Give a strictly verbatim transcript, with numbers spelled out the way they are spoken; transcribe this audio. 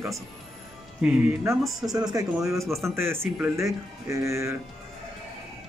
Caso. Y nada más hacer Sky, como digo, es bastante simple el deck. Eh,